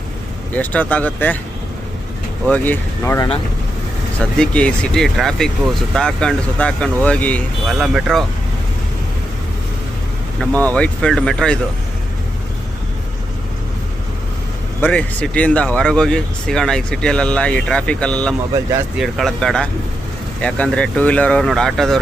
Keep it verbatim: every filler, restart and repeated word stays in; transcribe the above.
ಎಷ್ಟೊತ್ತಾಗುತ್ತೆ ಹೋಗಿ ನೋಡೋಣ. ಸದ್ಯಕ್ಕೆ ಈ ಸಿಟಿ ಟ್ರಾಫಿಕ್ಕು ಸುತ್ತಾಕೊಂಡು ಸುತ್ತಾಕೊಂಡು ಹೋಗಿ, ಇವೆಲ್ಲ ಮೆಟ್ರೋ, ನಮ್ಮ white field metro ಇದು. ಬರ್ರಿ, ಸಿಟಿಯಿಂದ ಹೊರಗೋಗಿ ಸಿಗೋಣ. ಈಗ ಸಿಟಿಯಲ್ಲೆಲ್ಲ ಈ ಟ್ರಾಫಿಕಲ್ಲೆಲ್ಲ ಮೊಬೈಲ್ ಜಾಸ್ತಿ ಹಿಡ್ಕೊಳ್ಳೋದು ಬೇಡ. ಯಾಕಂದರೆ ಟೂ ವೀಲರ್ ನೋಡಿ, ಆಟೋದವ್ರು.